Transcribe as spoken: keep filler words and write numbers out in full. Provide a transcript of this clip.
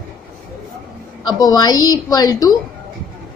அப்போ y equal to.